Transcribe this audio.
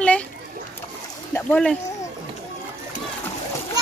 Boleh. Nggak boleh.